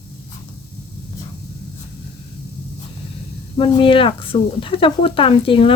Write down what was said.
มันมีหลักสูตร ถ้าจะพูดตามจริงแล้ว